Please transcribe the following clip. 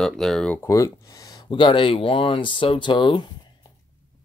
Up there real quick. We got a Juan Soto.